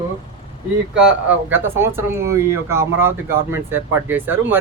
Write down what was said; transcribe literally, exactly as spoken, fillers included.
ఈ యొక్క గత సంవత్సరం ఈ యొక్క అమరావతి గార్మెంట్స్ ఏర్పాటు చేశారు. మరి.